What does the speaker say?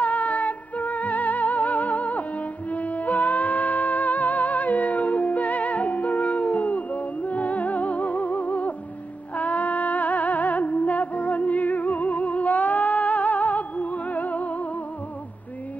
Thrill, for you've been through the mill, and never a new love will be.